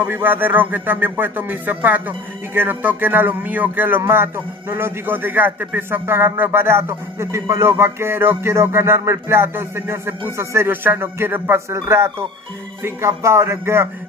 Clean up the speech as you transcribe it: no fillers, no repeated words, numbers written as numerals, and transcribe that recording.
Viva de ron, que están bien puestos mis zapatos y que no toquen a los míos que los mato. No lo digo de gaste, empiezo a pagar, no es barato. Yo estoy pa' los vaqueros, quiero ganarme el plato. El señor se puso serio, ya no quiere pasar el rato. Think about it, girl.